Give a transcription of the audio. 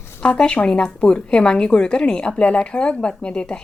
आकाशवाणी नागपूर, हेमांगी कुलकर्णी आपल्याला ठळक बातम्या देत आहे.